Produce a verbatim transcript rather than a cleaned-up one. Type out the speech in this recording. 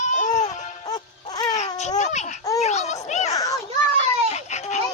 Keep going. You're almost there.